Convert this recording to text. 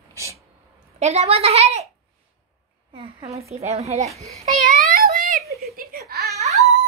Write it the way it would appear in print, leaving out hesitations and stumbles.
Shh. If that was, I had it. I'm gonna see if Owen had it. Hey, Owen! Oh!